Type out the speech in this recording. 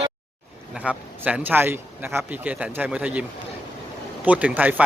นะครับแสนชัยนะครับพีเคแสนชัยมวยไทยยิม พูดถึงไทยไฟ